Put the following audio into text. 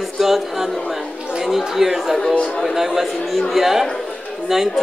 God Hanuman many years ago when I was in India, in.